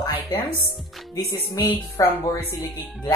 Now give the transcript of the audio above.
Items. This is made from borosilicate glass.